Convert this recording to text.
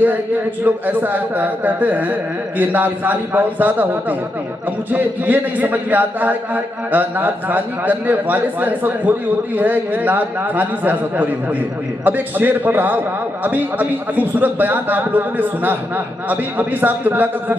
है कि कुछ लोग ऐसा कहते हैं कि नातखानी बहुत ज्यादा होती है। अब मुझे ये नहीं समझ में आता है कि नातखानी करने वाले से हसदखोरी होती है कि नातखानी से हसदखोरी होती है। अब एक शेर पढ़ रहा हूँ, अभी अभी खूबसूरत बयान आप लोगों ने सुना है, अभी मुफ्ती साहब क़िबला का।